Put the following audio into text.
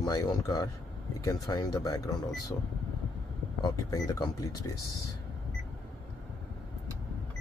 My own car, you can find the background also occupying the complete space.